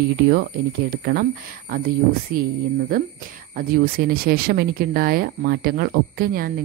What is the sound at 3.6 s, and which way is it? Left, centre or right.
Speech, right.